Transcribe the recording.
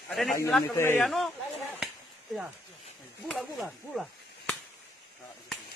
Ada ni anu. Ya. Gula, gula, gula.